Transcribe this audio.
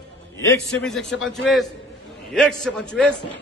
120, 125, 125.